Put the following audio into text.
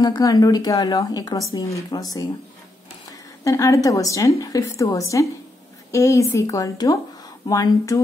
നിങ്ങൾക്ക് കണ്ടുപിടിക്കാമല്ലോ, A cross ബിയും B cross എയും. Then അടുത്ത question, fifth question, A is equal to 1 2.